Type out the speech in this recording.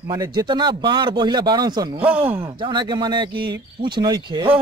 माने जितना बार बहिला बारन सन जौना के माने कि पूछ नहीं खे।